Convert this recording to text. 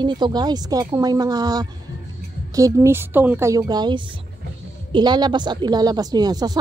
Nito guys. Kaya kung may mga kidney stone kayo guys, ilalabas at ilalabas nyo yan. Sa